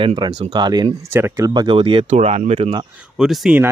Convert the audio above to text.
എൻട്രൻസും കാളിയൻ ചിറക്കൽ ഭഗവതിയെ തൊഴാൻ വരുന്ന ഒരു സീനാ.